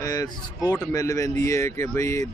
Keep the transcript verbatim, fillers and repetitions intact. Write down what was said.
Support मिल वेंदी है कि भई।